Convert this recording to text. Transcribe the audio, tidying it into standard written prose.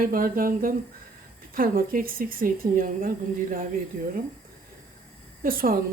Bardağından bir parmak eksik zeytinyağım var. Bunu da ilave ediyorum. Ve soğanımı.